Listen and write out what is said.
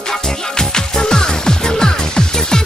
Clap your hands. Come on, come on. Just dance.